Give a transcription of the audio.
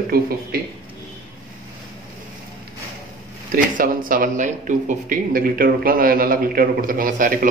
250. 3779, 250. இந்த கிளிட்டர் ஒர்க்லாம் நல்லா கிளிட்டர் ஒர்க் கொடுத்துருக்காங்க சாரிக்குள்ள.